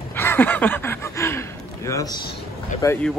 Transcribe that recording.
Yes. I bet you